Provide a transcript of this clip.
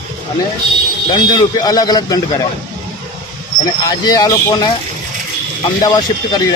અને દંડ રૂપે અલગ અલગ દંડ કર્યા અને આજે આ લોકોને અમદાવાદ શિફ્ટ કરી.